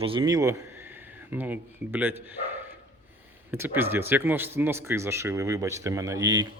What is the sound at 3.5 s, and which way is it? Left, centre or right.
Speech, centre.